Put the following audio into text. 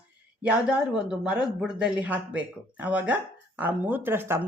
ಯಾವುದಾದ್ರೂ ಒಂದು ಮರದ ಬುಡದಲ್ಲಿ ಹಾಕಬೇಕು. ಆವಾಗ ಆ ಮೂತ್ರ ಸ್ತಂಭ.